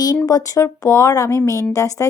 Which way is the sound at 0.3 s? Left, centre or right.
Left.